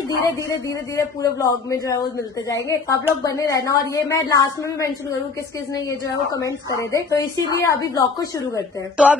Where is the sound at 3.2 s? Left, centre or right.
Left.